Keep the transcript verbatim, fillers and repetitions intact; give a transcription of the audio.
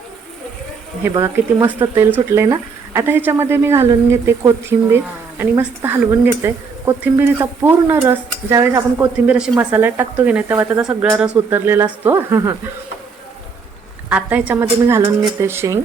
हे बघा किती मस्त तेल सुटलंय ना. आता ह्याच्यामध्ये मी घालून घेते कोथिंबीर आणि मस्त हलवून घेते. कोथिंबीरीचा पूर्ण रस, ज्यावेळेस आपण कोथिंबीर अशी मसाल्यात टाकतो की नाही, तेव्हा त्याचा सगळा रस उतरलेला असतो. आता ह्याच्यामध्ये मी घालून घेते शेंग.